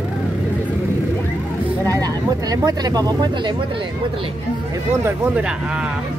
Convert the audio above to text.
Mira, mira, muéstrale, muéstrale, papá, muéstrale, muéstrale, muéstrale. El fondo era. Ah.